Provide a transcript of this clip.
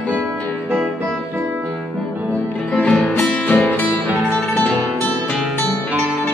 (no speech)